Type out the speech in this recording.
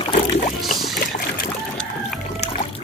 Guys.